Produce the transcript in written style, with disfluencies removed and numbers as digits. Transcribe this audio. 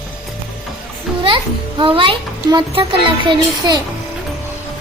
સુરત હવાઈ મથક લખેલું છે.